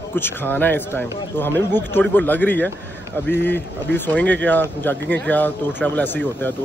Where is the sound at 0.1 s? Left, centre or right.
Centre.